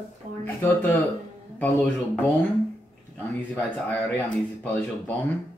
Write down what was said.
Кто-то положил бомб, он называется IRA, они положил бомб.